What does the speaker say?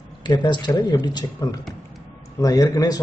கெப்பாசிட்டரை எப்படி செக் பண்ணுறது? நான் ஏற்கனவே.